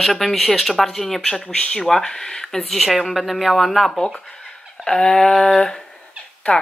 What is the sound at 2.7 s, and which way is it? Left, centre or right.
Speech, centre.